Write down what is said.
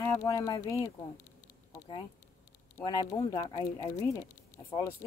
I have one in my vehicle, okay? When I boondock, I read it. I fall asleep.